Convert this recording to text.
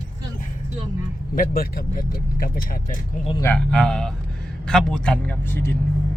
เครื่องนะ แบตเบิร์ดครับแบตเบิร์ดกับประชาชนแบตของผมกับ คาบูตันครับขี้ดิน